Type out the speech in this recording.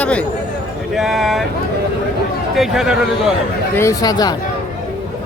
যাবে? এটা 23,000 হলে দেওয়া যাবে। 23,000।